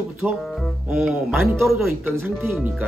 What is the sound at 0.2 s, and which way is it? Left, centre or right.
Speech, centre.